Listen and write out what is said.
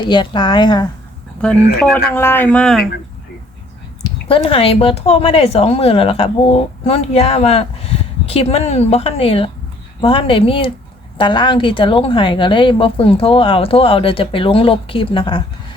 เอียดหลายค่ะ เพิ่นโทรทางไลน์มา เพิ่นให้เบอร์โทรมาได้2มื้อแล้วล่ะค่ะผู้นนทิยาว่า คลิปมันบ่ทันได้มีตารางที่จะลงให้ก็เลยบ่ฝึงโทรเอาโทรเอาเดี๋ยวจะไปลงลบคลิปนะคะ